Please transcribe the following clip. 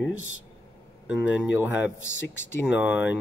And then you'll have 69.